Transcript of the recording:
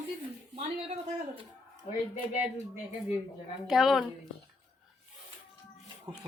কেমন?